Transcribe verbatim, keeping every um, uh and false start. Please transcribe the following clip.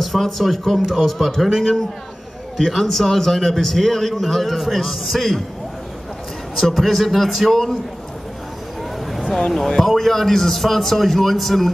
Das Fahrzeug kommt aus Bad Hönningen. Die Anzahl seiner bisherigen Halter S C. Zur Präsentation Baujahr dieses Fahrzeug neunzehnhundertneunundneunzig.